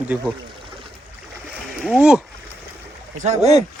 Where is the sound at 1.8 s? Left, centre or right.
Centre.